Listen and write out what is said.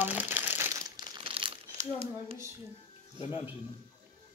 Tamam şimdi.